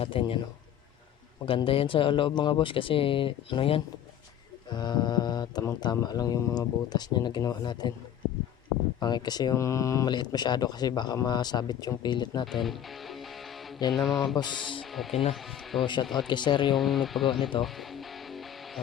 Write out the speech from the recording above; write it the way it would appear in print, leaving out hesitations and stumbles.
Natin yan, oh. Maganda yan sa loob mga boss kasi ano yan, tamang-tama lang yung mga butas niya na ginawa natin. Pangit kasi yung maliit masyado kasi baka masabit yung pilit natin. Yan na mga boss, okay na. So shout out kay sir yung nagpagawa nito.